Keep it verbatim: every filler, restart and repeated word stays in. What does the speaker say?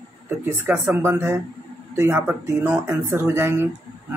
तो किसका संबंध है? तो यहाँ पर तीनों आंसर हो जाएंगे।